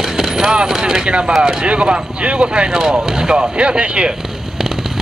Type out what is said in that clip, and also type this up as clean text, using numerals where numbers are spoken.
さあ、そしてゼッケンナンバー15番、15歳の内川聖也選手。